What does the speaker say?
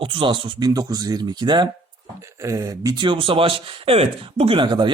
30 Ağustos 1922'de bitiyor bu savaş. Evet, bugüne kadar.